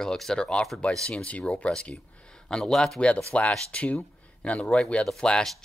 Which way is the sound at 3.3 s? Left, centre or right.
Centre.